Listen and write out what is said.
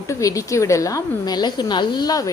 வெடிக்க விடலாம். மிளகு நல்லா.